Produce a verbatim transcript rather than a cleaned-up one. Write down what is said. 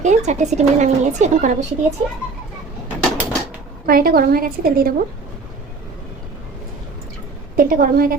চারটে সিটি মেরে নামিয়ে নিয়েছি। এখন কড়া বসিয়ে দিয়েছি। কড়াইটা গরম হয়ে গেছে, তেল দিয়ে দেবো। তেলটা গরম হয়ে গেছে।